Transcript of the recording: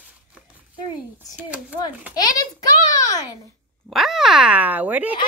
3, 2, 1, and it's gone! Wow, where did it go?